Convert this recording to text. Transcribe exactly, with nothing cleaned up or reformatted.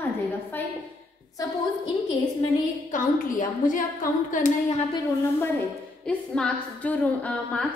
आ जाएगा? Five. Suppose in case मैंने एक काउंट लिया, मुझे अब काउंट करना है, यहाँ पे रोल नंबर है, इस मार्क्स जो मार्क्स।